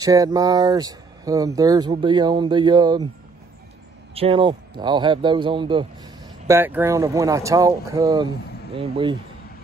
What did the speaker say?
Chad Myers. Theirs will be on the channel. I'll have those on the background of when I talk, and we